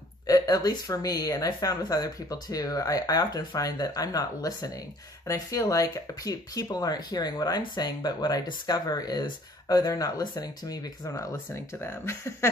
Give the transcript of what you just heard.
At least for me, and I found with other people too, I often find that I'm not listening. And I feel like people aren't hearing what I'm saying, but what I discover is, oh, they're not listening to me because I'm not listening to them.